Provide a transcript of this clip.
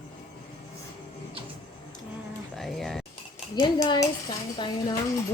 Ayan. Yan guys, kain tayo ng